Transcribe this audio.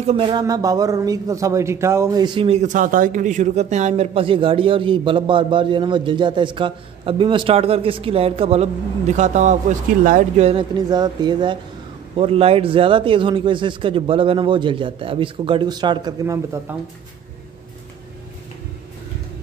तो मेरा नाम है बाबर और उम्मीद तो सब ठीक ठाक होंगे। इसी उम्मीद के साथ आज की वीडियो शुरू करते हैं। आज मेरे पास ये गाड़ी है और ये बल्ब बार बार जो है ना वो जल जाता है इसका। अभी मैं स्टार्ट करके इसकी लाइट का बल्ब दिखाता हूँ आपको। इसकी लाइट जो है ना इतनी ज़्यादा तेज़ है और लाइट ज़्यादा तेज़ होने की वजह से इसका जो बल्ब है ना वो जल जाता है। अभी इसको गाड़ी को स्टार्ट करके मैं बताता हूँ।